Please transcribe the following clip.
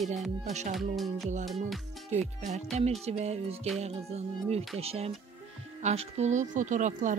Giren başarılı oyuncularımız Gökberk Demirci ve Özge Yağız'ın muhteşem aşk dolu fotoğrafları.